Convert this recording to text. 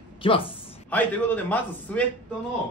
きます。はい、ということで、まずスウェットの